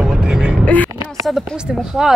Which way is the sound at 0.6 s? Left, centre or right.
Left.